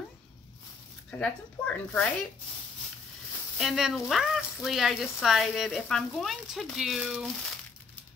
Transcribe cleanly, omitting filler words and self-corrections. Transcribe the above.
Because that's important, right? And then lastly, I decided if I'm going to do